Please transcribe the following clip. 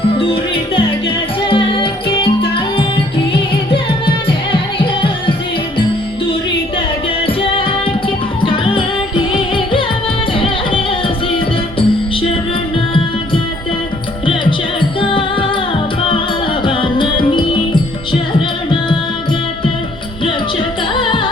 ದುರಿತ ಗಜಕ್ಕೆ ಕಂಠೀರವನೆನೆಸಿದ, ದುರಿತ ಗಜಕ್ಕೆ ಕಂಠೀರವನೆನೆಸಿದ, ಶರಣಾಗತ ರಕ್ಷಕ ಪಾವನನಿ, ಶರಣಾಗತ ರಕ್ಷಕ.